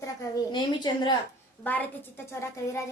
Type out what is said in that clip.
ಕವಿ. ನೇಮಿಚಂದ್ರ. ಭಾರತಿ ಚಿತ್ತಚೋರ ಕವಿರಾಜ.